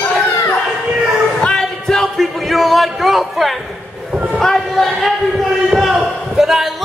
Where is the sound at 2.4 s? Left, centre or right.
Centre.